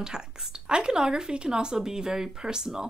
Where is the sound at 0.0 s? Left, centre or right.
Centre.